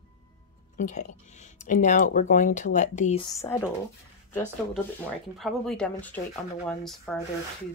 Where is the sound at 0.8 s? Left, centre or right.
Left; by 3.7 s centre.